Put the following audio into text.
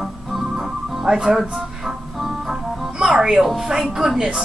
Hi, Toads. Mario, thank goodness!